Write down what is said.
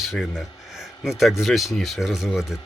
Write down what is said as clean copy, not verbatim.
Шина. Ну так зручніше розводити.